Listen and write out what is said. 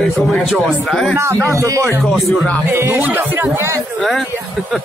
Come giostra, eh? No, tanto poi costi un Raptor, nulla. Eh?